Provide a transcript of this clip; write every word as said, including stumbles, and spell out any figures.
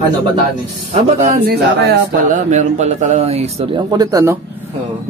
Ano, Batanes. Ah, Batanes. Ah, kaya pala. Meron pala talagang history. Ang kulit ano? Oo.